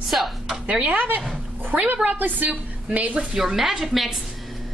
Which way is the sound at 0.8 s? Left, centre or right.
Right.